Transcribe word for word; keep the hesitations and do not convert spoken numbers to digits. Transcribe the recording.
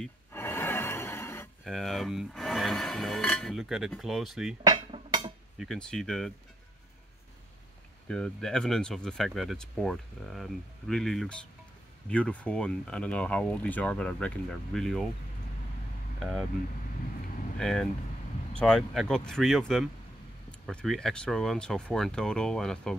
Um, and you know, if you look at it closely, you can see the the, the evidence of the fact that it's poured. Um, it really looks beautiful, and I don't know how old these are, but I reckon they're really old. Um, and so I, I got three of them, or three extra ones, so four in total. And I thought,